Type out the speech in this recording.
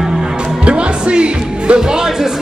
Do I see the largest